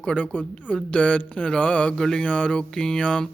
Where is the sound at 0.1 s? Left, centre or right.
Centre.